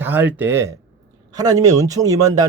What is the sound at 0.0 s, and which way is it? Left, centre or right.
A man's voice, centre.